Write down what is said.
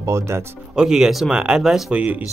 About that. Okay guys, so my advice for you is